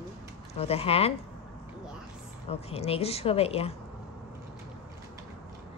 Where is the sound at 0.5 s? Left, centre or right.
Centre.